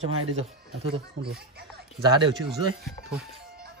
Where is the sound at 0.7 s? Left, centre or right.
Centre.